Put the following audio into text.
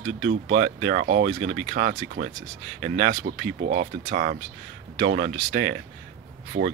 To do, but there are always going to be consequences. And that's what people oftentimes don't understand. For